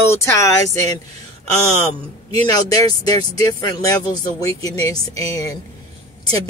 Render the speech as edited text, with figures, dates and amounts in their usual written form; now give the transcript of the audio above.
Ties and you know, there's different levels of wickedness, and to